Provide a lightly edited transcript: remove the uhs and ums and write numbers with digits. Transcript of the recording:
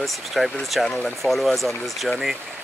Subscribe to the channel and follow us on this journey.